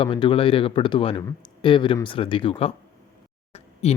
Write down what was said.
കമൻറ്റുകളായി രേഖപ്പെടുത്തുവാനും ഏവരും ശ്രദ്ധിക്കുക.